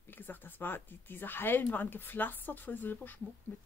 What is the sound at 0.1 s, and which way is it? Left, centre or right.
Speech, left.